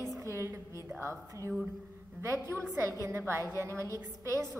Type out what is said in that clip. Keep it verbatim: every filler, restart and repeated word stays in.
Is filled with a fluid. Vacuole cell के अंदर पाई जाने वाली एक स्पेस।